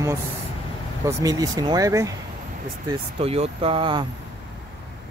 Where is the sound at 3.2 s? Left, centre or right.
Right.